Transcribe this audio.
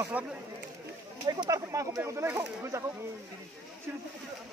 खालामनो। बेखौ तारखौ माखौ बख'दोलै, बेखौ गोजाखौ।